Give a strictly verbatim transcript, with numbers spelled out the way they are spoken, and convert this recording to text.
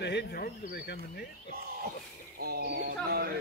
The hedgehogs will be coming here. Oh, no.